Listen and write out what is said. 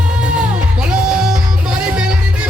ભલો મારી મેલડીની.